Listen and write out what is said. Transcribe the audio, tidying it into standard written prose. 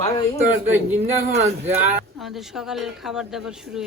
আমাদের সকালের খাবার দাবার শুরু।